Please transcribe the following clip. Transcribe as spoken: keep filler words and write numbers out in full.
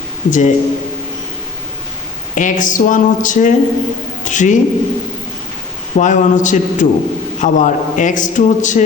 যে x one হচ্ছে three, Y one হচ্ছে টু, আবার এক্স টু হচ্ছে।